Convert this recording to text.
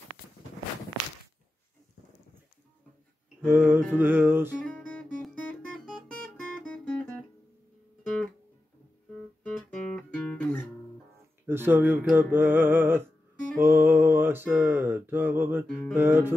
Head for the hills. It's time you got bath. Oh, I said, time woman, head for